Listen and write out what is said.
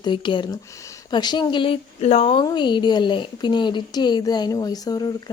വെക്കുമായിരുന്നു. പക്ഷേ എങ്കിൽ long video അല്ലേ, പിന്നെ എഡിറ്റ് ചെയ്ത് അതിന് വോയിസ് ഓവർ കൊടുക്കണം.